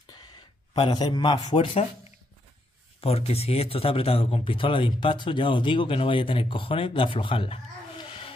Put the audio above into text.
Para hacer más fuerza, porque si esto está apretado con pistola de impacto, ya os digo que no vais a tener cojones de aflojarla.